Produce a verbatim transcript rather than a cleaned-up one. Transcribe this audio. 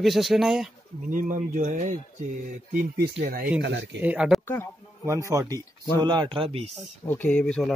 Pieces लेना है? Minimum जो है तीन पीस लेना है एक कलर के। अडब का वन फोर्टी, सोलह अठारह बीस। ओके, ये भी सोलह।